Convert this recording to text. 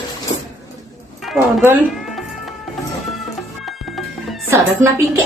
पागल। सरक ना पिंकी।